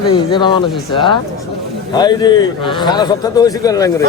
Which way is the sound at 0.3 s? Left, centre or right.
Centre.